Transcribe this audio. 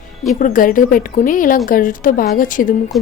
ఇప్పుడు గరిటె పెట్టుకుని ఇలా గరిటెతో బాగా చిదుముకుంటూ.